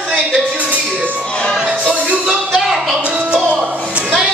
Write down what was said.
Thing that you needed. And so you looked out on this poor man.